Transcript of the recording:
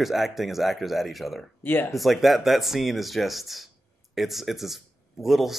Acting as actors at each other. Yeah. It's like that scene is just, it's this little